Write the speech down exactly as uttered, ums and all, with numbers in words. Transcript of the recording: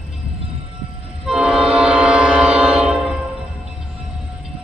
(no speech)